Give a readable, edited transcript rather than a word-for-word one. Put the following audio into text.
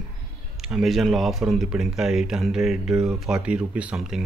అమెజాన్లో ఆఫర్ ఉంది ఇప్పుడు ఇంకా 840 రూపీస్ సంథింగ్.